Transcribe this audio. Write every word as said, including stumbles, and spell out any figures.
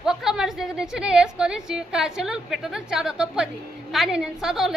ఒక్క మనిషి దగ్గర నుంచి వేసుకొని చెల్లెలు పెట్టడం చాలా తప్పది. కానీ నేను చదవలేదు.